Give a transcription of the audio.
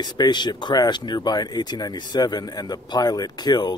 A spaceship crashed nearby in 1897 and the pilot killed.